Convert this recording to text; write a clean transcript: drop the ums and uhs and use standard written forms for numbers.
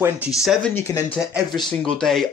27. You can enter every single day.